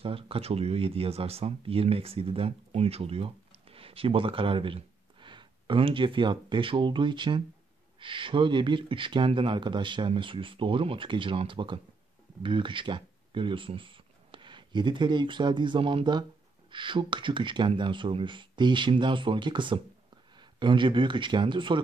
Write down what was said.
Kaç oluyor 7 yazarsam? 20 eksi 7'den 13 oluyor. Şimdi bana karar verin. Önce fiyat 5 olduğu için şöyle bir üçgenden arkadaşlar mesulüz. Doğru mu? Tüketici rantı bakın. Büyük üçgen görüyorsunuz. 7 TL yükseldiği zaman da şu küçük üçgenden sorumluyuz. Değişimden sonraki kısım. Önce büyük üçgendi, sonra